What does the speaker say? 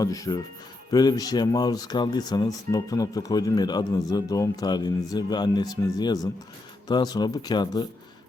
Düşürür. Böyle bir şeye maruz kaldıysanız nokta nokta koyduğum yere adınızı, doğum tarihinizi ve anne isminizi yazın. Daha sonra bu kağıdı